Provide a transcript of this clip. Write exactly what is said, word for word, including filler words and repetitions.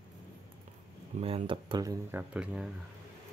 Lumayan tebel ini kabelnya.